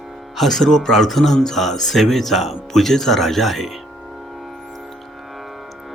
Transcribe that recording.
हा सर्व प्रार्थनांचा, सेवेचा, पूजेचा राजा आहे.